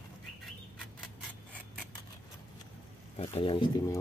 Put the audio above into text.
Ada yang istimewa.